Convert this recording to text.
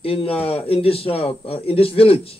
in this village.